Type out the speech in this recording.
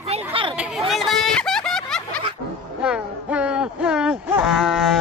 Silver. Silver.